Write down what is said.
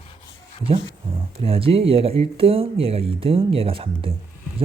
그죠? 그래야지 얘가 1등, 얘가 2등, 얘가 3등. 그죠?